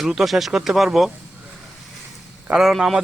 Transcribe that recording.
দ্রুত শেষ করতে পারবো, কারণ আমাদের।